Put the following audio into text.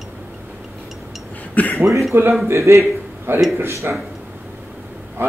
Muzhikulam Vivek Harikrishnan.